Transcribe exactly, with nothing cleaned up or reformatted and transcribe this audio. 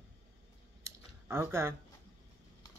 Okay.